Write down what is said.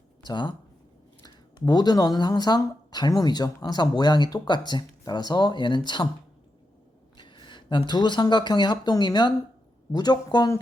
자, 모든 원은 항상 닮음이죠. 항상 모양이 똑같지. 따라서 얘는 참. 두 삼각형의 합동이면 무조건.